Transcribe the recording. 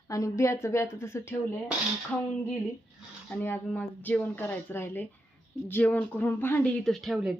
आणि बियाचं बियाचं तसं ठेवलंय आणि खाऊन गेली. आणि अजून माझं जेवण करायचं राहिले. जेवण करून भांडी इथंच ठेवले.